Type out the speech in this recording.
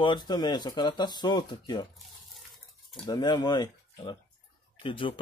Pode também, só que ela tá solta aqui, ó. É da minha mãe. Ela pediu.